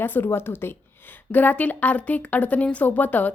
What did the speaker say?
सुरुवात होते. घरातील आर्थिक अडचणींसोबतच.